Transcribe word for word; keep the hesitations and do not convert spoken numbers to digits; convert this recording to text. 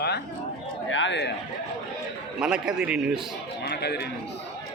యాదే? మన కదిరి న్యూస్. మన కదిరి న్యూస్.